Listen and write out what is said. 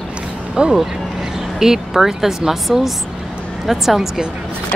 Oh, eat Bertha's mussels? That sounds good.